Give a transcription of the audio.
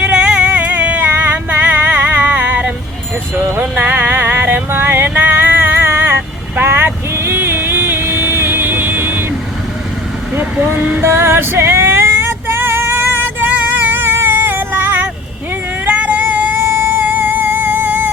রে আমার সোনার ময়না পাখি, কোন দোষেতে গেলা রে?